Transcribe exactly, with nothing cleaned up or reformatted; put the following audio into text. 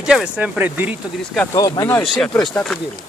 Chiave è sempre diritto di riscatto, obbligo. Ma no, è sempre stato diritto.